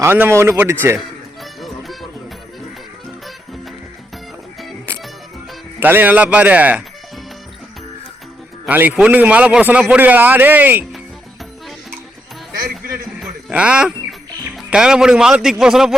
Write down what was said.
அவன் தான் ஒன்று போட்டுச்சு. தலையை நல்லா பாரு. நாளைக்கு பொண்ணுக்கு மாலை போட சொன்னா போடுவேடா டேய். ஆ, கல்யாணம் பொண்ணுக்கு மாலை தூக்கி போட சொன்னா.